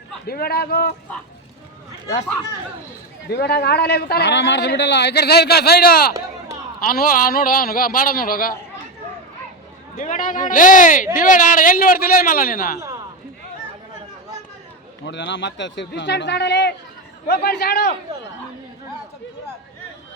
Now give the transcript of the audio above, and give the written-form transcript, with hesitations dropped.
Divide ಆಗು. Divide ಆಗಿ ಆಡಲೇ ಬಿಟ್ಟಲ್ಲ. ಆರಾಮ ಮಾಡ್ಸಿ ಬಿಟ್ಟಲ್ಲ. ಈ ಕಡೆ ಸೈಡ್ ಸೈಡ್. ಅವನು ನೋಡು, ಅವನು ಮಾಡ ನೋಡುವಾಗ. ಡಿವೈಡ್ ಆಗಿ ಆಡಲೇ. ಲೇ, ಡಿವೈಡ್ ಆಡ. ಎಲ್ಲಿ ನೋಡ್ತಿಲ್ಲ ಮಲ್ಲ ನೀನ? ನೋಡ್ದನ ಮತ್ತೆ. ಡಿಸ್ಟೆನ್ಸ್ ಆಡಲಿ, ಫೋಕಸ್ ಆಡು.